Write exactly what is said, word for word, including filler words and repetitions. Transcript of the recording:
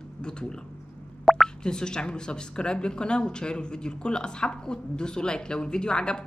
بطولة. متنسوش تعملوا subscribe للقناة وتشيروا الفيديو لكل أصحابكم وتدوسوا like لو الفيديو عجبكم.